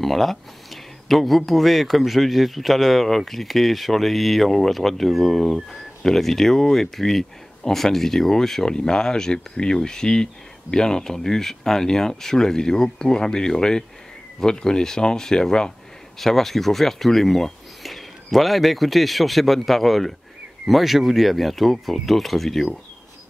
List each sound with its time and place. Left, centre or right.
0.0 s speech: centre
16.2 s speech: centre